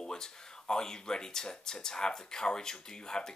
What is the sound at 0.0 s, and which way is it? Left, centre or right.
Speech, centre.